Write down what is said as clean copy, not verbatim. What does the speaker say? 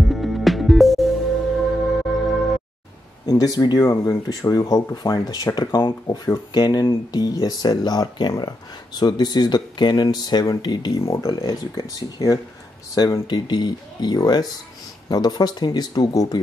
In this video, I'm going to show you how to find the shutter count of your Canon DSLR camera. So this is the Canon 70D model, as you can see here, 70D EOS. Now the first thing is to go to